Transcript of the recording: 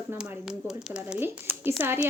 ಮಾಡಿದ್ದೀನಿ ಗೋಲ್ಡ್ ಕಲರಲ್ಲಿ. ಈ ಸ್ಯಾರಿ.